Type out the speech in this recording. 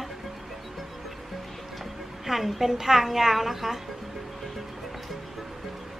หั่นเป็นทางยาวนะคะ